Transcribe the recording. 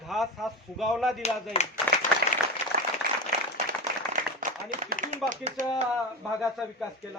घास हा सुगावला दिला जाईल आणि तिथून बाकीच्या भागाचा विकास केला.